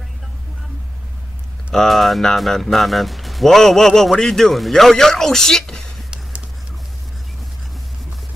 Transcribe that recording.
Nah, man. Nah, man. Whoa, whoa, whoa, what are you doing? Yo, yo, oh shit!